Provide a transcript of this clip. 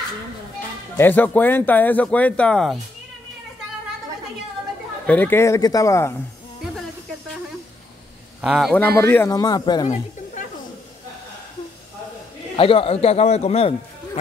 Eso cuenta, eso cuenta. Pero es que es el que estaba. Ah, una mordida nomás, espérame. Ay, que acabo de comer.